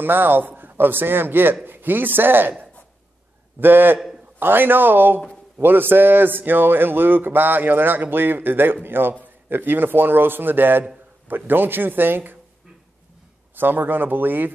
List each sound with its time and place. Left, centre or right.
0.0 s speech: right
3.5 s speech: right
13.6 s speech: right